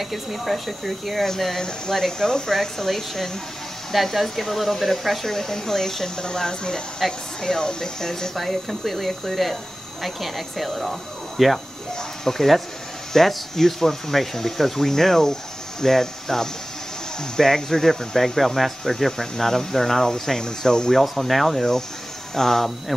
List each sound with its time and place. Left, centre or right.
0.0 s speech: centre
8.4 s speech: centre
20.9 s speech: centre